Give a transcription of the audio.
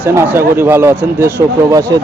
আশা করি ভালো আছেন। দেশ ও প্রবাসে।